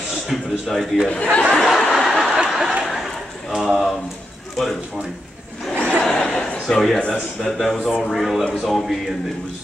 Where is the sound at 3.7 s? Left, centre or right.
Centre.